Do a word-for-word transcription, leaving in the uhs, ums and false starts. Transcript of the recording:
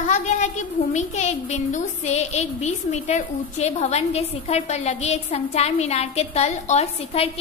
कहा गया है कि भूमि के एक बिंदु से एक बीस मीटर ऊंचे भवन के शिखर पर लगी एक संचार मीनार के तल और शिखर के।